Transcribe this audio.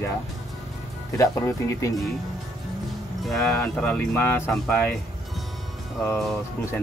Tidak perlu tinggi-tinggi ya, antara 5 sampai 10 cm.